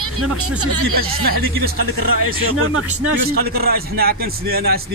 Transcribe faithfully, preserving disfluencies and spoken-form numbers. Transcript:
حنا ما خصناش. كيفاش اسمح لي، كيفاش قال لك الرئيس؟ حنا ما خصناش. كيفاش قال لك الرئيس؟ حنا كنسني أنا.